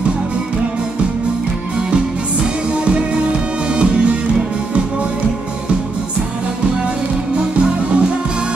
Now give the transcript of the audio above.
새가 되어 우리를 함께 노래해도 사랑만은 못하도다.